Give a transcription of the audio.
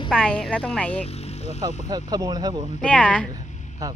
ไปแล้วตรงไหนอีก แล้วเข้าโบนะครับผม เนี่ย ครับ